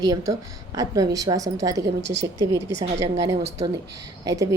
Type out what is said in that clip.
ధైర్యంతో, ఆత్మవిశ్వాసంతో అధిగమించే శక్తి వీరికి సహజంగానే వస్తుంది. అయితే.